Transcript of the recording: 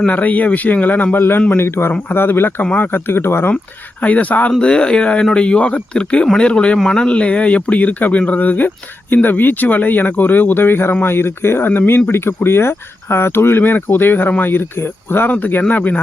நிறைய விஷயங்களை நம்ம லேர்ன் பண்ணிக்கிட்டு வரோம், அதாவது விளக்கமாக கற்றுக்கிட்டு வரோம். இதை சார்ந்து என்னுடைய யோகத்திற்கு மனிதர்களுடைய மனநிலையை எப்படி இருக்குது அப்படின்றதுக்கு இந்த வீச்சு வலை எனக்கு ஒரு உதவிகரமாக இருக்குது. அந்த மீன் பிடிக்கக்கூடிய தொழிலுமே எனக்கு உதவிகரமாக இருக்குது. உதாரணத்துக்கு என்ன அப்படின்னா,